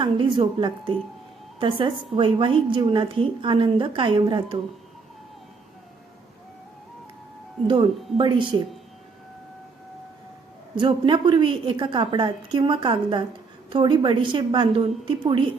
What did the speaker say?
चांगली झोप लागते. तसंच वैवाहिक जीवनातही आनंद कायम राहतो. 2. बडीशेप. झोपण्यापूर्वी एका कापडात किंवा कागदात थोडी बडीशेप बांधून ती पुडी.